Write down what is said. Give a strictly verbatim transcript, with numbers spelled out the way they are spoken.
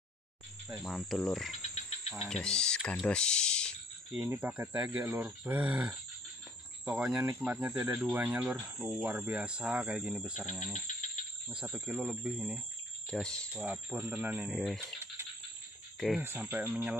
Mantul lur. Jos gandos. Ini pakai tege lur. Beuh. Pokoknya nikmatnya tiada duanya lur. Luar biasa kayak gini besarnya nih. Ini satu kilo lebih ini. Jos. Babon tenan ini. Yes. Oke. Eh, sampai menyela.